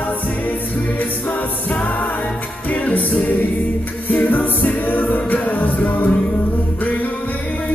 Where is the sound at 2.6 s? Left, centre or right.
Left.